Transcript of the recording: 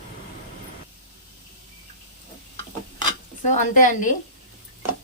So అంతే అండి.